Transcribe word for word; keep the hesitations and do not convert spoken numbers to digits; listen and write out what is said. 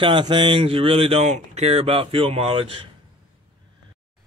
Kind of things you really don't care about fuel mileage.